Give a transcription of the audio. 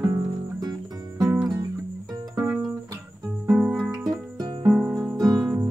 (no speech)